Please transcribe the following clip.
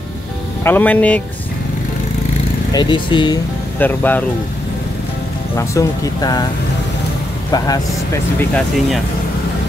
Alamanix edisi terbaru. Langsung kita bahas spesifikasinya.